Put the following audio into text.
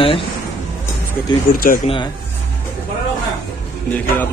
है, इसको 3 फुट चकना है। देखिए आप।